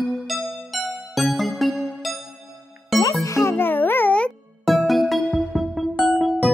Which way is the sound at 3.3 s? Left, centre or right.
Left.